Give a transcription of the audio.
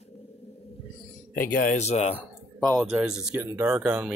Hey guys, apologize, it's getting dark on me.